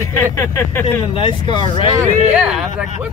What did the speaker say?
In a nice car, right? Yeah, I was like, what?